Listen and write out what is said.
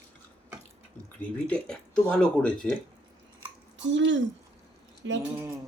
গ্রেভিটা এত ভালো করেছে। চিনি নাকি?